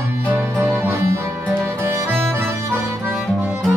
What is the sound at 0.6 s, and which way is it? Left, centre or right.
Music, right.